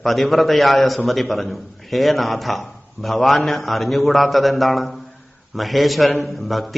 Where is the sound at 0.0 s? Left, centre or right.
Centre.